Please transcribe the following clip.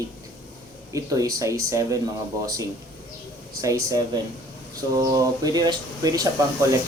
Ito ay size 7 mga bossing. Size 7. So, pwede siya pang.